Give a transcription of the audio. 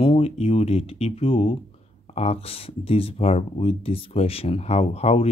You read. If you ask this verb with this question, how.